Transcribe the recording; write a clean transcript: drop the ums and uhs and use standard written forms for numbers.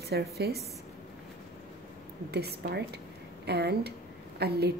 Surface, this part, and a lateral.